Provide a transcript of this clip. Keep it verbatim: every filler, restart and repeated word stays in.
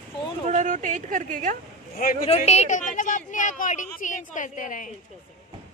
थोड़ा रोटेट करके क्या? रोटेट मतलब अपने अकॉर्डिंग चेंज करते रहे।